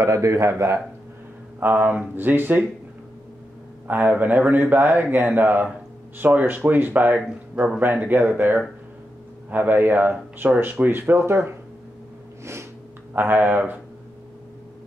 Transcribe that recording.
But I do have that. Z-Seat. I have an Evernew bag and a Sawyer Squeeze bag rubber band together there. I have a Sawyer Squeeze filter. I have